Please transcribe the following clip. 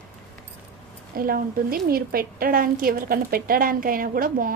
ఇలా ఉంటుంది. మీరు పెట్టడానికి, ఎవరికైనా పెట్టడానికైనా కూడా బాగుంటుంది.